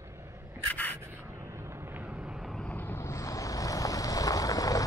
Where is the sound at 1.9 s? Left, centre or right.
Right.